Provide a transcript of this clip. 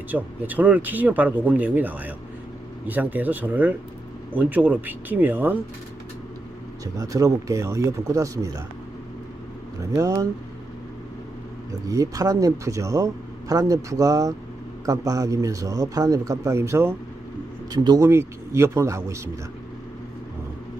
있죠. 전원을 켜시면 바로 녹음 내용이 나와요. 이 상태에서 전원을 온쪽으로 키면 제가 들어볼게요. 이어폰 꽂았습니다. 그러면 여기 파란 램프죠. 파란 램프가 깜빡이면서, 파란 램프 깜빡이면서 지금 녹음이 이어폰으로 나오고 있습니다.